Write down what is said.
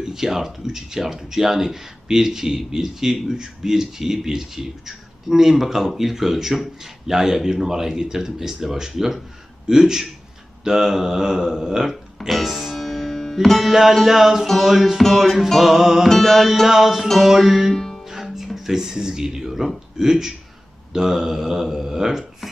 2 artı 3, 2 artı 3. Yani 1, 2, 1, 2, 3, 1, 2, 1, 2, 3. Dinleyin bakalım ilk ölçüm. La'ya 1 numarayı getirdim. S ile başlıyor. 3, 4, S. La la sol sol fa la la sol. Solfesiz geliyorum. 3, 4.